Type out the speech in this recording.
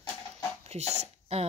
Plus 1.